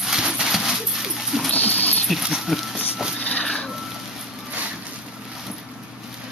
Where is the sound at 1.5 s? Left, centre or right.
Left.